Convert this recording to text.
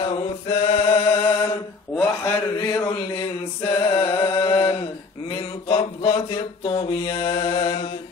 الأوثان وحرروا الإنسان من قبضة الطغيان.